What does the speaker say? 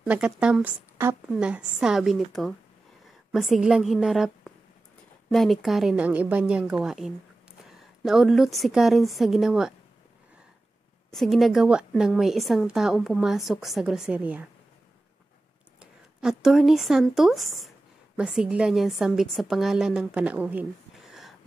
Naka-thumbs up na sabi nito. Masiglang hinarap na ni Karen ang iba niyang gawain. Naudlot si Karen sa ginagawa ng may isang taong pumasok sa groserya. "Attorney Santos?" Masigla niyang sambit sa pangalan ng panauhin.